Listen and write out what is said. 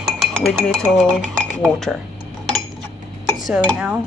with little water. So now